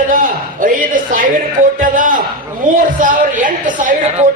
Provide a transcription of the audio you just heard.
ಅದ, 5,000 ಕೋಟಿ ಅದ, 3,000 8,000 ಕೋಟಿ.